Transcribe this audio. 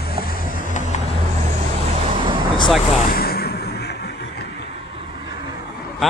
Looks like a